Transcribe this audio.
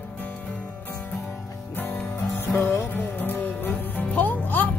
Pull up.